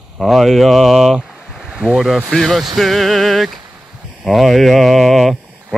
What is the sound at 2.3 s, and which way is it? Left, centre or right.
Speech, centre.